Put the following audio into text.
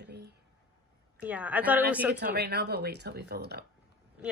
Yeah, I thought it was so cute. Tell right now, but wait till we fill it up.